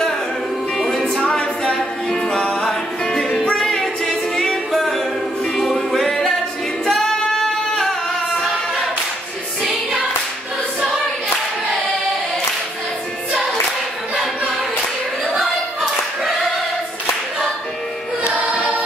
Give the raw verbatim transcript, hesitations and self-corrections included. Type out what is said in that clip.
Or in times that he cried, in bridges he burned, or the way that she died. To sing out the story never ends. Let's celebrate, remember here in the life of friends. Love.